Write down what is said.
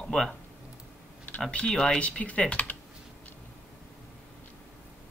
뭐야? 아, PY 10픽셀.